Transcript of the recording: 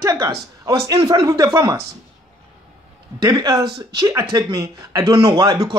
Attack us. I was in front with the farmers. Debbie Els, she attacked me. I don't know why, because.